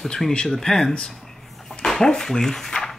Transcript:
Between each of the pens, hopefully.